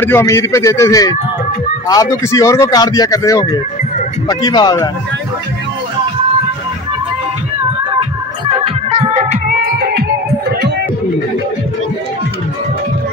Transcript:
जो हम ईद पे देते थे, आप तो किसी और को काट दिया करते होंगे, पक्की बात है।